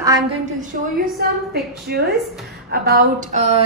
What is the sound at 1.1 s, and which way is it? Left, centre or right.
A woman's voice, right.